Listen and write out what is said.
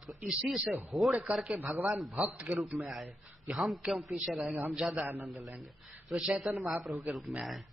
तो इसी से होड़ करके भगवान भक्त के रूप में आए कि हम क्यों पीछे रहेंगे, हम ज्यादा आनंद लेंगे। तो चैतन्य महाप्रभु के रूप में आए।